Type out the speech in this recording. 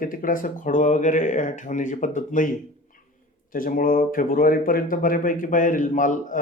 तिकडं असं खोडवा वगैरे ठेवण्याची पद्धत नाही आहे. त्याच्यामुळं फेब्रुवारीपर्यंत बऱ्यापैकी बाहेरील माल.